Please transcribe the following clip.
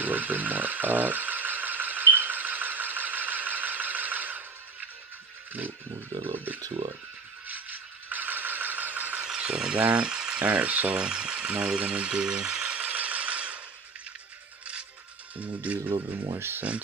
A little bit more up. Move it a little bit too up. So that, all right, so now we're gonna move these a little bit more center.